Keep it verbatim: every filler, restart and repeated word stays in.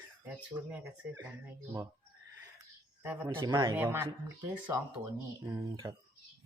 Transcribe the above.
แปดศูนย์แม่ก็ซื้อกันไว้อยู่ บ่ แต่ว่า มันสิมาอีกบ่ แม่มักมันคือสองตัวนี้ อืมครับ